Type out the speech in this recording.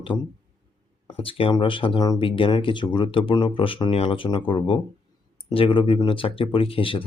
আজকে আমরা সাধারণ বিজ্ঞানের কিছু গুরুত্বপূর্ণ প্রশ্ন নিয়ে আলোচনা করব, যেগুলো বিভিন্ন চাকরি পরীক্ষায় এসে থাকে।